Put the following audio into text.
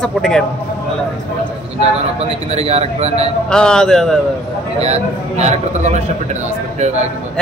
Supporting ആയിരുന്നു. നല്ല കുഞ്ചാക്കോനൊപ്പം നിൽക്കുന്ന ഒരു ക്യാരക്ടർ തന്നെ. ആ, അതെ അതെ അതെ അതെ. ക്യാരക്ടർ എത്രത്തോളം ഇഷ്ടപ്പെട്ടിരുന്നു സ്ക്രിപ്റ്റ് വായിക്കുമ്പോൾ?